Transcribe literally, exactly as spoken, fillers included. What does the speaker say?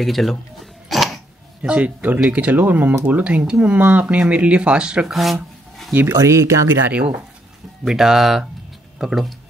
लेके चलो ऐसे और लेके चलो और मम्मा को बोलो thank you मम्मा, आपने मेरे लिए फास्ट रखा। ये भी, अरे क्या गिरा रहे हो बेटा, पकड़ो।